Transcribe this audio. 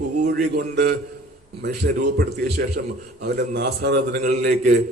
പൂഴി കൊണ്ട് മനുഷ്യനെ രൂപപ്പെടുത്തിയ ശേഷം അവന്റെ നാസാരന്ധ്രങ്ങളിലേക്ക്